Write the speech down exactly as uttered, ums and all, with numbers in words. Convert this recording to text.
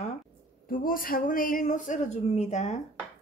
두부 사분의 일 모 썰어줍니다.